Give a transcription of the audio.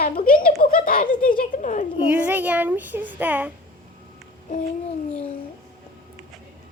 Bugün de bu kadar da diyecektim, öldüm. 100'e gelmişiz de. Aynen ya.